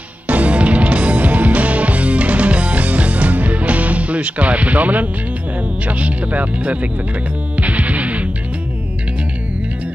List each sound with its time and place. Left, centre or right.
0.3 s music: right
5.9 s speech: right
7.6 s music: right